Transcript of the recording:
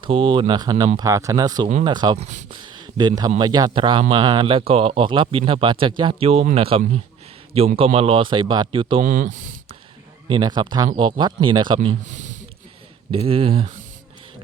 โทนะครับนำพาคณะสงฆ์นะครับ เดินธรรมยาตรามาแล้วก็ออกรับบิณฑบาตจากญาติโยมนะครับ โยมก็มารอใส่บาตรอยู่ตรง นี่นะครับ ทางออกวัดนี่นะครับนี่ เด้อ